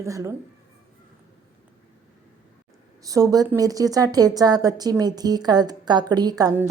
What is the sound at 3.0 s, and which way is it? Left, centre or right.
A woman's voice, centre.